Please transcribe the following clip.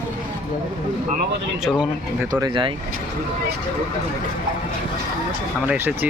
চলুন ভেতরে যাই। আমরা এসেছি।